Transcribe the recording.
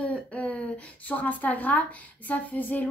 Sur Instagram, ça faisait